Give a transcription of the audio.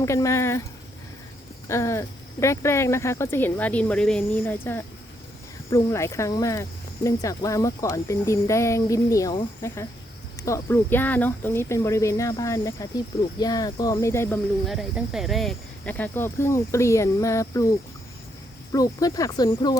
กันมา แรกๆนะคะ ก็จะเห็นว่าดินบริเวณนี้เราจะ ปรุงหลายครั้งมาก เนื่องจากว่าเมื่อก่อนเป็นดินแดงดินเหนียวนะคะ ก็ปลูกหญ้าเนาะตรงนี้เป็นบริเวณหน้าบ้านนะคะ ที่ปลูกหญ้าก็ไม่ได้บำรุงอะไรตั้งแต่แรกนะคะ ก็เพิ่งเปลี่ยนมาปลูก พืชผักสวนครัว